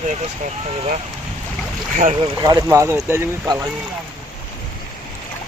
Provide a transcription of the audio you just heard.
গাড়ির মাছ হইতে পালা।